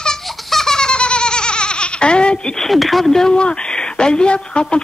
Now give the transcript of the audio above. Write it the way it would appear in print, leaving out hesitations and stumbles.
Ah, tu te fais grave de moi. Vas-y, hop, raconte.